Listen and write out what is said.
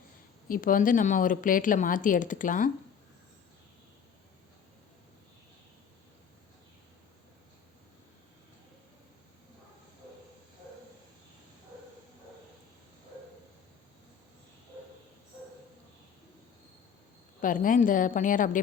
இப்போ வந்து நம்ம ஒரு பிளேட்டில் மாற்றி எடுத்துக்கலாம். பாருங்கள், இந்த பணியாரம் அப்படியே.